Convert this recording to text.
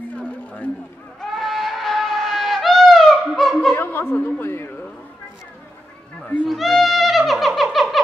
何？清正どこにいる？今遊んでんのかなんだろう。